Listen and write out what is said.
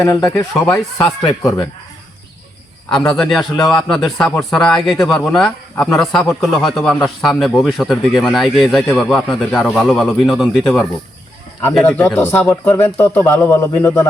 চ্যানেলটাকে সবাই সাবস্ক্রাইব করবেন। আমরা জানি আসলে আপনাদের সাপোর্ট ছাড়া আগাইতে পারবো না, আপনারা সাপোর্ট করলে হয়তো আমরা সামনে ভবিষ্যতের দিকে মানে এগিয়ে যাইতে পারবো, আপনাদেরকে আরো ভালো ভালো বিনোদন দিতে পারবো। আপনারা যত সাপোর্ট করবেন তত ভালো ভালো বিনোদন।